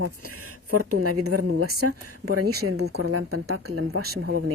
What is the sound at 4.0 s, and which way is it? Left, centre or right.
Speech, right.